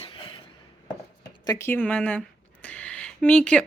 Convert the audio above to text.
Такі в мене міки.